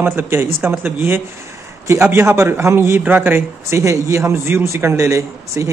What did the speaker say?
मतलब क्या है? इसका मतलब ये है कि अब यहाँ पर हम ये ड्रा करें, सही है, ये हम 0 सेकंड ले लें, सही है।